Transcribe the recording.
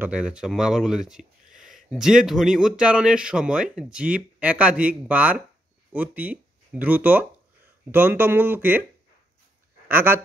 দেখা যাচ্ছে, আবার বলে দিচ্ছি, যে ধ্বনি উচ্চারণের সময় জিভ একাধিকবার অতি দ্রুত দন্তমূলকে আঘাত।